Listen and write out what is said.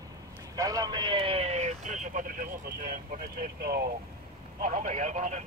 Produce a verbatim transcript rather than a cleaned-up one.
Tárdame tres o cuatro segundos en ponerse esto. Bueno, hombre, ya lo conoces.